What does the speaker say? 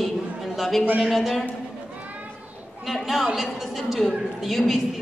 And loving one another. Now let's listen to the UBC.